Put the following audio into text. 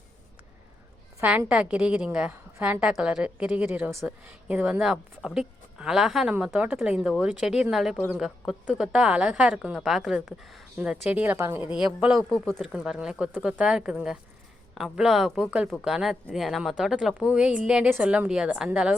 Fanta கிரிகிரிங்க, Fanta colour Gregory rose. இது வந்து அப்படி அழகாக நம்ம தோட்டத்தில் இந்த ஒரு செடி இருந்தாலே போதுங்க, கொத்து கொத்தாக அழகாக இருக்குங்க பார்க்குறதுக்கு. இந்த செடிகளை பாருங்கள், இது எவ்வளோ பூ பூத்துருக்குன்னு பாருங்களேன், கொத்து கொத்தாக இருக்குதுங்க. அவ்வளோ பூக்கள் பூக்கும். ஆனால் நம்ம தோட்டத்தில் பூவே இல்லைன்னே சொல்ல முடியாது, அந்த அளவுக்கு.